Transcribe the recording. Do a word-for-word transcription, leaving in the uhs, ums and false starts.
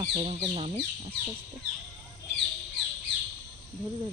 এরকম করে নামে আস্তে আস্তে ধরে ধরে।